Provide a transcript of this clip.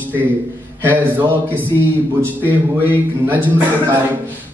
है ज़ौ किसी बुझते हुए एक नज्म से तारिक।